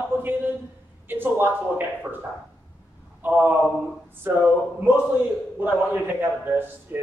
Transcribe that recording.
Complicated. It's a lot to look at first time. So mostly what I want you to take out of this